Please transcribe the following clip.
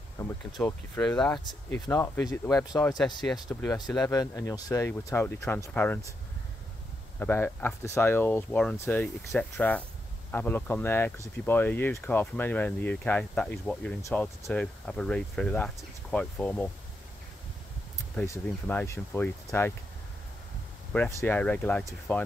And we can talk you through that. If not, visit the website SCSWS11 and you'll see we're totally transparent about after sales, warranty, etc. Have a look on there, because if you buy a used car from anywhere in the UK, that is what you're entitled to. Have a read through that. It's quite formal piece of information for you to take. We're FCA regulated.